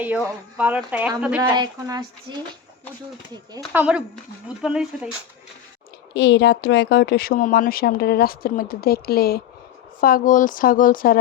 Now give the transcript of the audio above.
12টা 1টা। আমরা এখন আসছি পুজোর থেকে। আমার ভূত বানাইছে তাই। এই রাত্র 11টার সময় মানুষ আমরা রাস্তার মধ্যে দেখলে পাগল ছাগল ছাড়া।